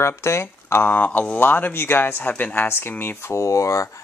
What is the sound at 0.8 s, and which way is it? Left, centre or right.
Speech, left.